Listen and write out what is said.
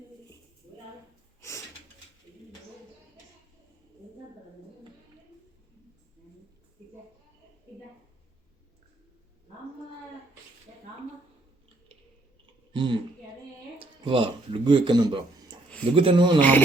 Wow, Lugu 1 number. Lugu تینوں نام۔